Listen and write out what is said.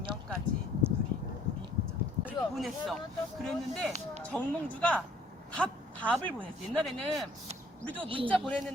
년까지 누리보자. 이렇게 보냈어. 그랬는데 정몽주가 답을 보냈어. 옛날에는 우리도 문자 보내는.